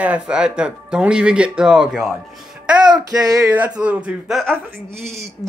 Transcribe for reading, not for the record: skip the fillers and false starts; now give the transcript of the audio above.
Don't even get... Oh, God. Okay, that's a little too...